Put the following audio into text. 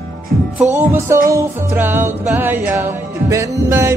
Voel me zo vertrouwd bij jou, je bent mijn.